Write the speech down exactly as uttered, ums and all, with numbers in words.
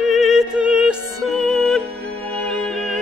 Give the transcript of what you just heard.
Te.